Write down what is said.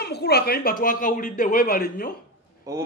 Mukulu, akayimba twakawulidde, weebale nnyo.